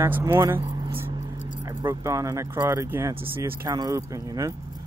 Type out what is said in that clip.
Next morning, I broke down and I cried again to see his kennel open, you know.